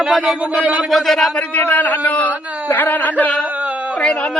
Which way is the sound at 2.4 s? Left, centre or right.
Right.